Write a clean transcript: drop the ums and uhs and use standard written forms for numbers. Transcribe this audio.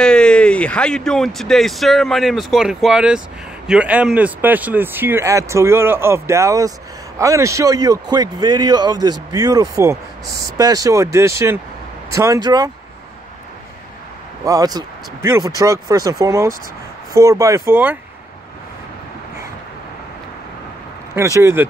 Hey, how you doing today, sir? My name is Jorge Juarez, your EMNIS specialist here at Toyota of Dallas. I'm gonna show you a quick video of this beautiful special edition Tundra. Wow, it's a beautiful truck, first and foremost. 4x4. I'm gonna show you the